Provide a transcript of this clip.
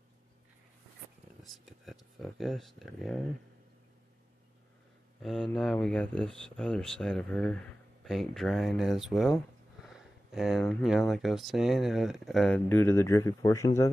Let's get that to focus. There we are. And now we got this other side of her paint drying as well. And, you know, like I was saying, due to the drippy portions of